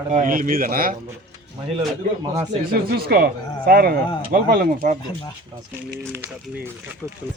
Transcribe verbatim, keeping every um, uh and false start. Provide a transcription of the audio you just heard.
ఇల్లు మీదనా? మహిళలకి మహాశక్తి. చూసుకో సార్, గొల్లపాలెం సార్.